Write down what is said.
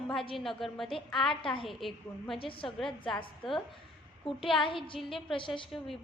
संभाजीनगरमध्ये 8 आहे एकूण. म्हणजे सगळ्यात जास्त कुठे आहे जिल्हे प्रशासकीय?